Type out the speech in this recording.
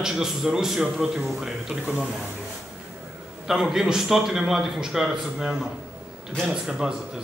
Da su za Rusiju, a protiv Ukrajine. To niko normalan nije. Tamo ginu stotine mladih muškaraca dnevno. To je genetska baza te.